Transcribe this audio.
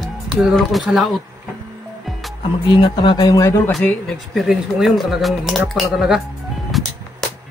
Lalo na kung sa laot. Mag-ingat talaga kayo mga idol kasi na-experience ko ngayon talagang hirap pala talaga.